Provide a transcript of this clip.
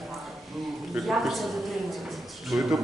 Як це дотримується? То это.